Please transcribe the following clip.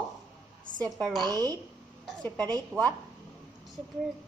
Separate. Separate what? Separate.